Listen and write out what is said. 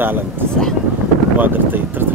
Talent. Sax. Waa gartay. Tartan.